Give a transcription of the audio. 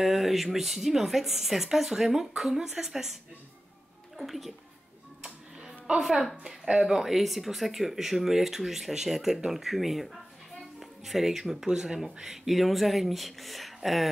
Je me suis dit, mais en fait, si ça se passe vraiment, comment ça se passe? Compliqué. Enfin, bon, et c'est pour ça que je me lève tout juste là. J'ai la tête dans le cul, mais il fallait que je me pose vraiment. Il est 11h30.